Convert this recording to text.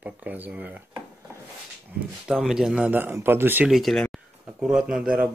Показываю. Там, где надо под усилителем, аккуратно доработать.